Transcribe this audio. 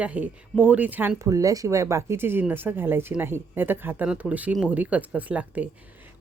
आहे. मोहरी छान फुलल्याशिवाय बाकीची जिन्नस घालायची नाही, नाहीतर खाताना थोडीशी मोहरी कचकच लागते.